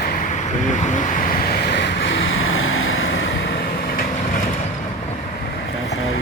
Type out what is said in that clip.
Görüyorsunuz. Kent Sanayi.